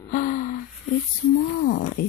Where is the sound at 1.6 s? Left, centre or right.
Left.